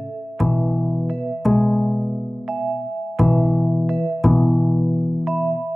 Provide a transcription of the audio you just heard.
(no speech)